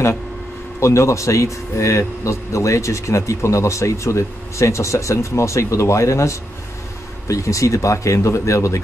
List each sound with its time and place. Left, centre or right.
0.7 s speech: left